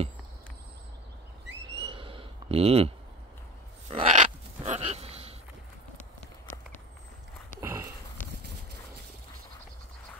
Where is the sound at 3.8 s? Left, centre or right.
Right.